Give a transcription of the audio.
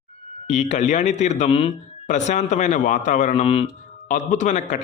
ఈ కళ్యాణి తీర్థం ప్రశాంతమైన వాతావరణం, అద్భుతమైన.